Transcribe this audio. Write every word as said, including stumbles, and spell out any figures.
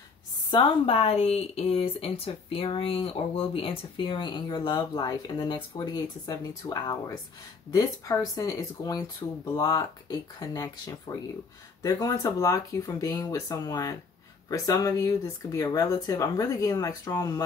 Somebody is interfering or will be interfering in your love life in the next forty-eight to seventy-two hours. This person is going to block a connection for you. They're going to block you from being with someone. For some of you, this could be a relative. I'm really getting like strong